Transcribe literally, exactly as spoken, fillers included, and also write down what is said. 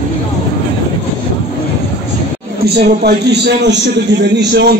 Της Ευρωπαϊκής Ένωσης και των κυβερνήσεών.